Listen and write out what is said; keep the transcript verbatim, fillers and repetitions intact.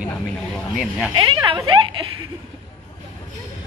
Amin ya Allah, amin ya. Ini kenapa sih?